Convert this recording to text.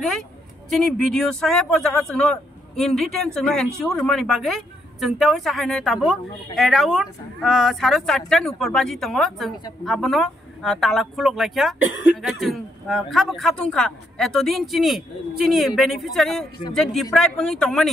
Chini BDO saheb o jaga chwngno in written chwngno ensure rwmani bagwi chwng tei waisa haino tabuk around 4:30 ni upor baji tongo, chwng abono tala khulok laikha. Hingke chwng khabo khatungkha, etodin chini beneficiary je deprive wngwi tongmani.